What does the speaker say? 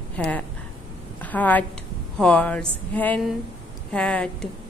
Hut, horse, hen, hat.